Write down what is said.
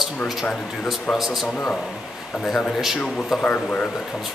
Customer is trying to do this process on their own, and they have an issue with the hardware that comes